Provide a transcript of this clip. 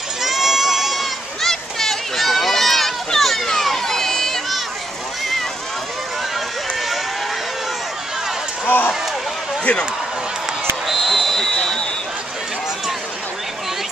Hit him.